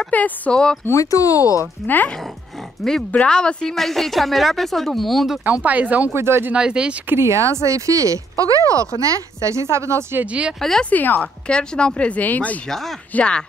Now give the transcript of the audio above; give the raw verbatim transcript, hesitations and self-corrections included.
Pessoa, muito, né? Meio brava assim, mas, gente, é a melhor pessoa do mundo. É um paizão, cuidou de nós desde criança e, fi, bagulho é louco, né? Se a gente sabe o nosso dia a dia. Mas é assim, ó, quero te dar um presente. Mas já? Já.